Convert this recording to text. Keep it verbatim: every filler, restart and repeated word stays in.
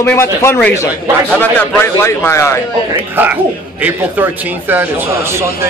Me about the fundraiser. How about that bright light in my eye? Okay, cool. April thirteenth, Ed, it's a Sunday.